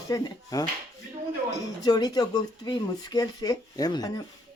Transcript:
છે ને. હા. ઈ જોડી તો ગોતવી મુશ્કેલ છે. એમ ને? અને.